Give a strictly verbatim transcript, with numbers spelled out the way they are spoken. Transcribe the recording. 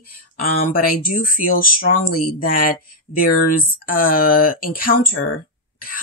Um, but I do feel strongly that there's a encounter.